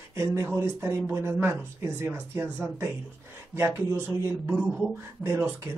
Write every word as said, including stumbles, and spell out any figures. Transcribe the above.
Es mejor estar en buenas manos, en Sebastián Santeiros, ya que yo soy el brujo de los que